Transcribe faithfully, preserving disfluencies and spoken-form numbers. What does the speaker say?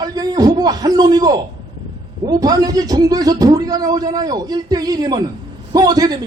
빨갱이 후보 한 놈이고 우파 내지 중도에서 둘이가 나오잖아요. 일 대 일이면은. 그럼 어떻게 됩니까?